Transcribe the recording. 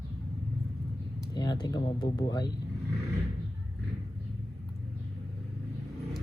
Tingnan natin kung mabubuhay.